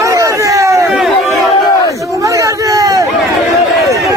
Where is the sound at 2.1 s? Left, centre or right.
Right.